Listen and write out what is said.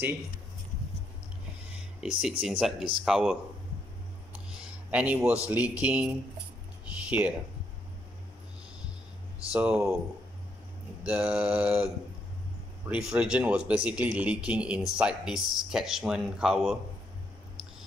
See, it sits inside this cover and it was leaking here. So the refrigerant was basically leaking inside this catchment cover.